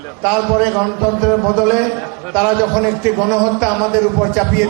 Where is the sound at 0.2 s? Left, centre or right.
Centre.